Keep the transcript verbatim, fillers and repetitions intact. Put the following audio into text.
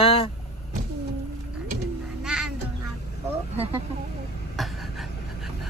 Mana andong aku?